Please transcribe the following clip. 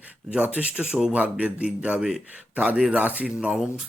যথেষ্ট সৌভাগ্যের দিন যাবে। তাদের রাশির নবম।